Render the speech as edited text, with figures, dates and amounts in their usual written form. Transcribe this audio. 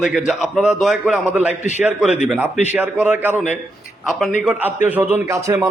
আপনারা দয়া করে আমাদের লাইভটি শেয়ার করে দিবেন। আপনি শেয়ার করার কারণে আপনার নিকট আত্মীয় স্বজন, কাছের মানুষ।